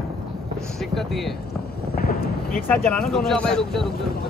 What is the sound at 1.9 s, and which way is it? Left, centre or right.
Eruption, left.